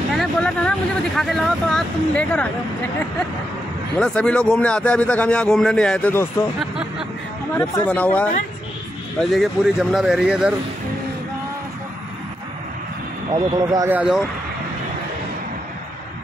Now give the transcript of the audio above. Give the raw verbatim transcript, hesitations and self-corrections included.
मैंने बोला था ना मुझे वो दिखा के लाओ, तो आज तुम लेकर आ गए मुझे। मतलब सभी लोग घूमने आते हैं, अभी तक हम यहाँ घूमने नहीं आए थे दोस्तों, जब से बना हुआ है। भाई देखिए पूरी जमुना बह रही है इधर। आ जाओ थोड़ा सा आगे आ जाओ।